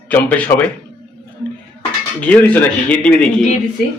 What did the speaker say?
জম্পেশ হবে। ঘিও দিছো নাকি? ঘি দিবি দেখি। ঘি দিছি।